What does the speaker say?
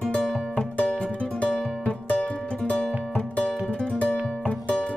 (no speech)